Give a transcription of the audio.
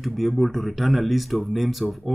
To be able to return a list of names of all.